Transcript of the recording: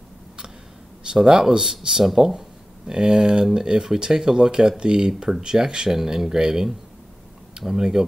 So that was simple. And if we take a look at the projection engraving, I'm going to go